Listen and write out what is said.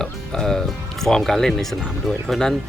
ฟอร์มการเล่นในสนามด้วย เพราะฉะนั้น